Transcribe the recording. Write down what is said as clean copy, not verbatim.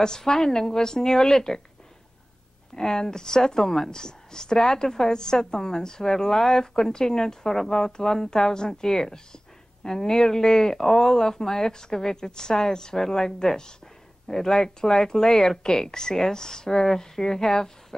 Was finding was Neolithic and settlements, stratified settlements where life continued for about 1,000 years. And nearly all of my excavated sites were like this, like layer cakes, yes, where you have